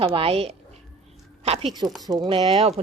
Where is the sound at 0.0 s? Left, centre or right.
Right.